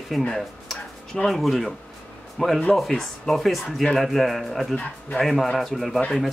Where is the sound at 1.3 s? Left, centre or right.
Centre.